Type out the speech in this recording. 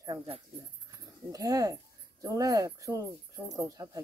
Srang jati no. Hing khe chung le ksung ksung tongsa phai.